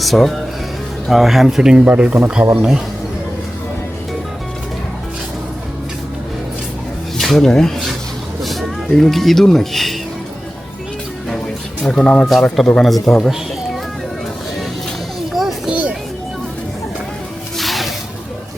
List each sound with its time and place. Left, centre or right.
0.0 s speech: centre
1.6 s speech: centre
2.4 s speech: right
7.2 s speech: centre
11.8 s speech: centre
12.8 s speech: centre
15.3 s children playing: centre
15.7 s music: right
17.6 s music: centre